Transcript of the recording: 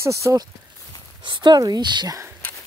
Сорт старища.